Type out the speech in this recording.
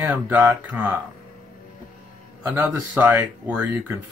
Cam.com, another site where you can